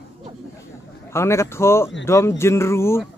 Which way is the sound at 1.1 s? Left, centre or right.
Centre.